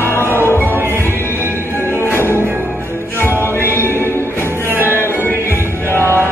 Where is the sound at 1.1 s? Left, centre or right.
Left.